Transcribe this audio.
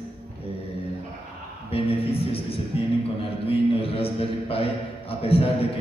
Beneficios que se tienen con Arduino y Raspberry Pi, a pesar de que